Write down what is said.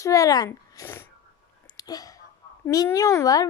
Veren minyon var.